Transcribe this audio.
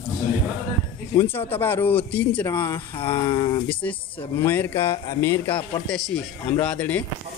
हुन्छ, तपाईँहरू तिनजना विशेष मेयरका प्रत्याशी हाम्रो आदरणीय।